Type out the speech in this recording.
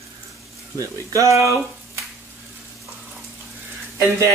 There we go. And then